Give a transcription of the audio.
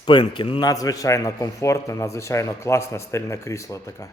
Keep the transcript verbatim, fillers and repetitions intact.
Спинки надзвичайно комфортне, надзвичайно класне, стильне крісло таке.